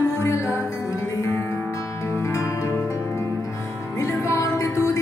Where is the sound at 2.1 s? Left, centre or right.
Left.